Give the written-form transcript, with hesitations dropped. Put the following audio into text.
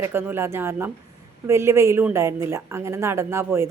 തിരക്കൊന്നുമില്ലാത്ത കാരണം വലിയ വെയിലും ഉണ്ടായിരുന്നില്ല. അങ്ങനെ നടന്നാണ് പോയത്.